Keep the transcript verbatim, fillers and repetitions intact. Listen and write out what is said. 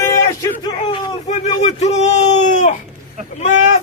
ليش تعوفني وتروح؟ ما.